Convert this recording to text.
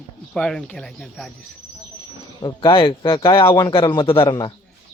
पालन केला आहे त्यांचा आदेश. काय काय काय आव्हान कराल मतदारांना?